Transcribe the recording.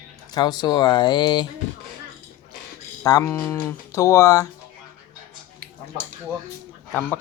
ข้าวสวย ตำถั่ว ตำบักถั่ว ตำบัก